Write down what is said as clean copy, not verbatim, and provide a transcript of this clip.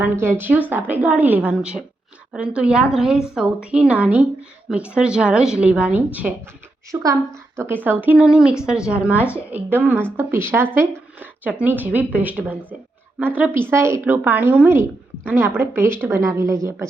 કારણ કે આ જ્યુસ આપણે ગાળી લેવાનું છે. પરંતુ યાદ રહે, સૌથી નાની મિક્સર જાર જ લેવાની છે. શું કામ? તો કે સૌથી નાની મિક્સર જારમાં જ એકદમ મસ્ત પીસાશે, ચટણી જેવી પેસ્ટ બનશે. માત્ર પીસાય એટલું પાણી ઉમેરી અને આપણે પેસ્ટ બનાવી લઈએ. પછી.